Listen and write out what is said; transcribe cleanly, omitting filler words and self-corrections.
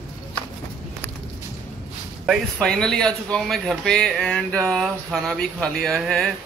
Guys finally आ चुका हूँ मैं घर पे एंड खाना भी खा लिया है।